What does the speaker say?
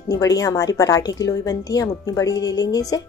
जितनी बड़ी हमारी पराठे की लोई बनती है हम उतनी बड़ी ले लेंगे इसे।